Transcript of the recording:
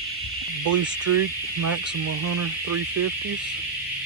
Blue Streak Maxima Hunter 350s.